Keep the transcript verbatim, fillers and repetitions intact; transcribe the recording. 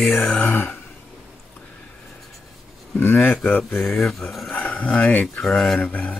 Uh, neck up here, but I ain't crying about it.